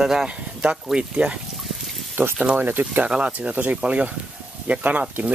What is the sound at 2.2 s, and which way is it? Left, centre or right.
Speech, right.